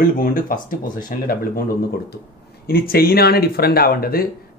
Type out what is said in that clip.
Bond first പൊസിഷനിൽ double bond ഒന്ന് കൊടുത്തു. ഇനി ചെയിനാണ് ഡിഫറെന്റ് ആവേണ്ടത്.